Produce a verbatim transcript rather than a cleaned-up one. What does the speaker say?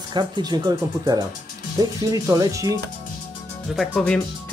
Z karty dźwiękowej komputera. W tej chwili to leci, że tak powiem,